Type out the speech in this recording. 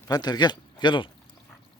Panter gel. Gel oğlum.